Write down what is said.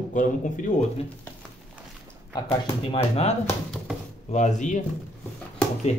Agora vamos conferir o outro, né? A caixa não tem mais nada, vazia.